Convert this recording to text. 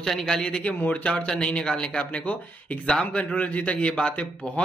निकालिए। देखिए मोर्चा वर्चा नहीं निकालने का अपने को, एग्जाम कंट्रोलर जी तक ये बातें पहुंच।